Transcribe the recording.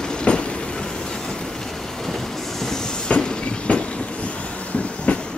(no speech)